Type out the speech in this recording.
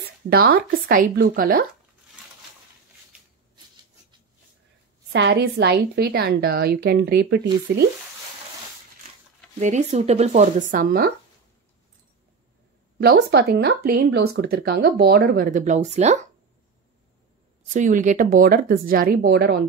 Dark sky blue color. Saree is lightweight and you can drape it easily. Very suitable for the summer. Blouse பார்த்தீங்கன்னா plain blouse கொடுத்துருக்காங்க. Border வருது பிளவுஸ்ல. So you will get a border, this zari border on.